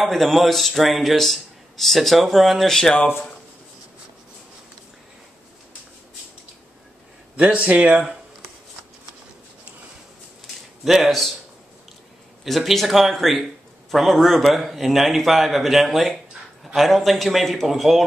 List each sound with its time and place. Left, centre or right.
0.0 s a man's voice: centre
7.3 s a man's voice: right
10.8 s a man's voice: centre
12.4 s a man's voice: centre